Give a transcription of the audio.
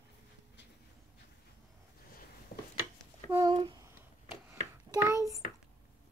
Well, guys,